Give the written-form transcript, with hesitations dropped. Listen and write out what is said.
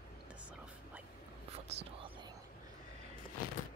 This little, like, footstool thing.